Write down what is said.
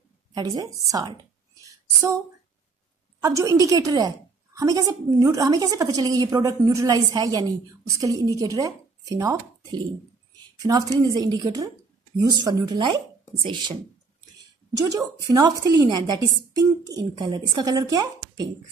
That is a salt. So अब जो indicator है, हमें कैसे पता चलेगा ये प्रोडक्ट न्यूट्रलाइज है या नहीं? उसके लिए इंडिकेटर है phenolphthalein. Phenolphthalein is indicator used for neutralization. जो फिनोफ्थलीन है, that is pink in colour. इसका कलर क्या है? पिंक।